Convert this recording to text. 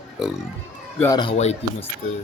गार हवा येते मस्त.